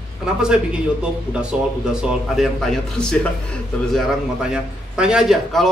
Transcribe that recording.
Kenapa saya bikin YouTube udah sold, udah sold? Ada yang tanya terus ya. Sampai sekarang mau tanya, tanya aja. Kalau